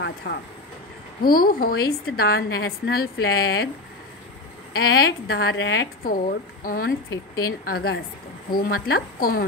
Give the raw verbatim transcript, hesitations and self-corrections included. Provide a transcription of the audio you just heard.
था। Who hoist the national flag at the Red Fort on fifteen August? Who मतलब कौन।